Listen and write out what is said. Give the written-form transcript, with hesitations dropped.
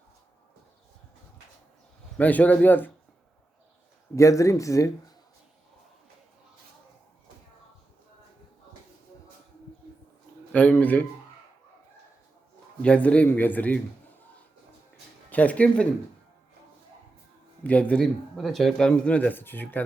Ben şöyle biraz gezdireyim sizi. Evimizi. Gezdireyim, gezdireyim. Keskin film. Gezdireyim. Bu da çocuklarımızın odası. Çocuklar.